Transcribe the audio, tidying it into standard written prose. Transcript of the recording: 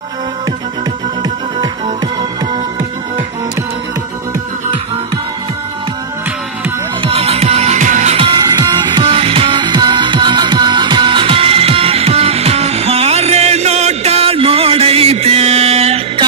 ಮಾರೆ ನೋಟ ನೋಡೈತೆ.